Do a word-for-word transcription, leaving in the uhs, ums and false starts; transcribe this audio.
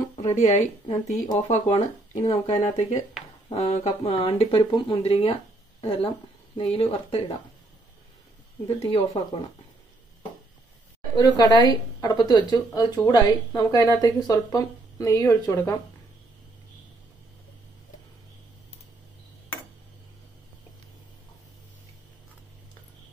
റെഡിയായി. ഞാൻ തീ ഓഫാക്കുവാണ്. ഇനി നമുക്കതിനകത്തേക്ക് അണ്ടിപ്പരിപ്പും മുന്തിരിങ്ങ ഇതെല്ലാം നെയ്യിൽ വറുത്ത് ഇടാം. ഇത് തീ ഓഫാക്കുവാണ്. ഒരു കടായി അടുപ്പത്ത് വെച്ചു. അത് ചൂടായി. നമുക്കതിനകത്തേക്ക് സ്വല്പം നെയ്യ് ഒഴിച്ചു കൊടുക്കാം.